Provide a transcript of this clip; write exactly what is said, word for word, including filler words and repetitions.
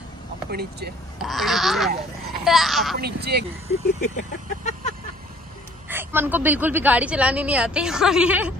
अपनी चे अपनी चे। मन को बिल्कुल भी गाड़ी चलानी नहीं आती और ये।